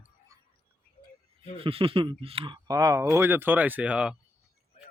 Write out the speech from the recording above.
হ্যাঁ, ওই যে থোড়াইছে। হ্যাঁ।